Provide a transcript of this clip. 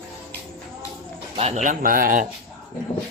Paano lang,